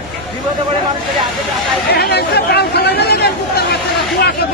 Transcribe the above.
বিপদে পড়ে মানুষের।